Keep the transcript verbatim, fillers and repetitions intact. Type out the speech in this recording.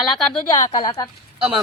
કલાકાર તો આ કલાકાર.